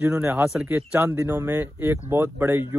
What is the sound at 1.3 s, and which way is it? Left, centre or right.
A man's voice, right.